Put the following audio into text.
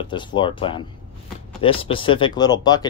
This floor plan. This specific little bucket.